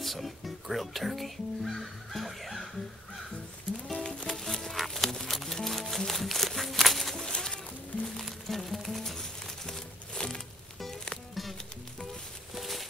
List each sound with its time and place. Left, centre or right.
0.0 s speech: centre
3.9 s music: left
4.4 s music: centre
7.2 s goat: left
8.5 s music: centre
9.0 s crumpling: centre
10.1 s a sound: left
12.5 s a sound: centre